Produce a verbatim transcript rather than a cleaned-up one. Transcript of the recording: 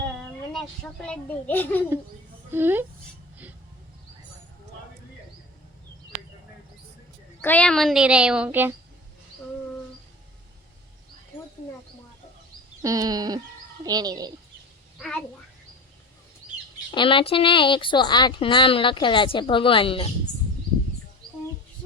મને ચોકલેટ દઈ દે. હમ? કયા મંદિરે આવ્યું કે? ભૂતનાથ મહાદેવ. હમ, ready ready. Arya. એમાં છે ને એકસો આઠ નામ લખેલા છે ભગવાનના.